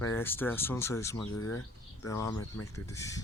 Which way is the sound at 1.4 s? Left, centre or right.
Left.